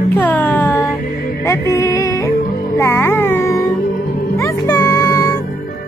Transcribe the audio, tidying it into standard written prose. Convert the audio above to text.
Ko. Baby. Lang. Last.